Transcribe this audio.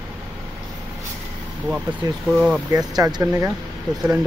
वापस से इसको अब गैस चार्ज करने का, तो सिलेंडर।